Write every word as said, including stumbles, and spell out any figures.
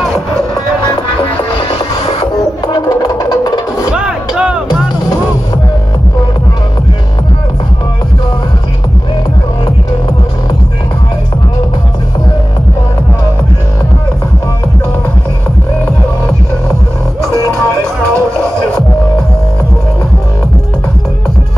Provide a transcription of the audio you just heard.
Vai tomar no cu!